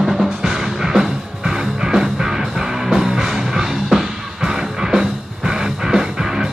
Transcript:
(no speech)